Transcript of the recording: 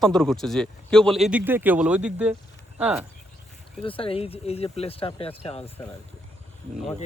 হস্তান্তর করছে, যে কেউ বলে এই দিক দিয়ে, কেউ বলে ওই দিক দিয়ে। হ্যাঁ। কিন্তু স্যার এই যে প্লেসটা আপনি আজকে আনছেন আর কি, আমাকে।